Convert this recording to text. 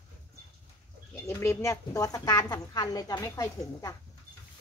เนี่ยริมๆเนี่ยตัวสการสำคัญเลยจะไม่ค่อยถึงจ้ะ